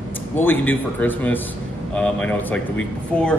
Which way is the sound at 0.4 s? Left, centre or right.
Centre.